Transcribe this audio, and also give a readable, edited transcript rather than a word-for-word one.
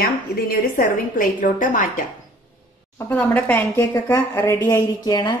ഇതിനി ഒരു സെർവിങ് പ്ലേറ്റിലോട്ട് മാറ്റാം. അപ്പൊ നമ്മുടെ പാൻ കേക്കൊക്കെ റെഡി ആയിരിക്കുകയാണ്.